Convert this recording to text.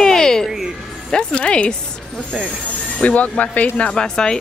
That's nice. What's that? We walk by faith, not by sight.